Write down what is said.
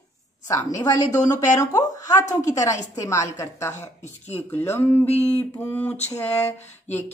सामने वाले दोनों पैरों को हाथों की तरह इस्तेमाल करता है। इसकी एक लंबी पूंछ है। ये।